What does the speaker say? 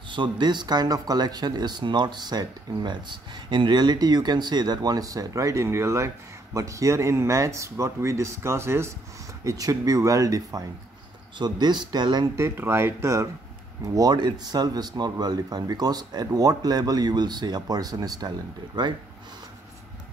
So this kind of collection is not set in maths. In reality, you can say that one is set, right, in real life. But here in maths, what we discuss is it should be well defined. So this talented writer word itself is not well defined, because at what level you will say a person is talented, right?